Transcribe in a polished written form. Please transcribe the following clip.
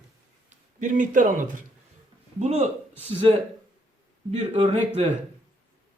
Bir miktar anlatır. Bunu size bir örnekle.